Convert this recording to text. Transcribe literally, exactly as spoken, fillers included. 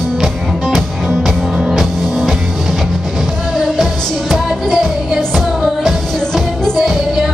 Found out that she died today. Guess someone else just came to save ya.